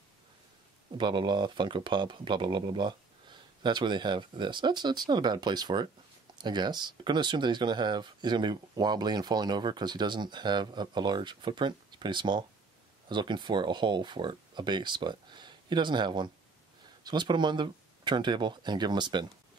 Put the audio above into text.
Blah, blah, blah, Funko Pop, blah, blah, blah, blah, blah. That's where they have this. That's not a bad place for it, I guess. I'm going to assume that he's going to be wobbly and falling over because he doesn't have a large footprint. It's pretty small. I was looking for a hole for a base, but he doesn't have one. So let's put him on the turntable and give him a spin.